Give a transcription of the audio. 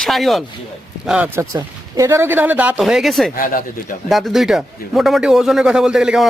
শাহিওয়াল। জি ভাই। আচ্ছা আচ্ছা, এটারও কি তাহলে দাঁত হয়ে গেছে? হ্যাঁ, দাঁতে দুইটা ভাই। দাঁতে দুইটা। মোটামুটি ওজনের কথা বলতে গেলে কেমন?